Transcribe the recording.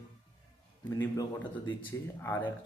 Mini blog ওটা তো দিচ্ছি। আর এক।